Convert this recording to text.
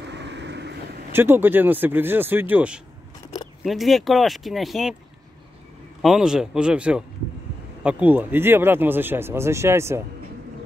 Че толку тебе насыплю? Ты сейчас уйдешь. Ну две крошки насыпь. А он уже все. Акула. Иди обратно возвращайся. Возвращайся.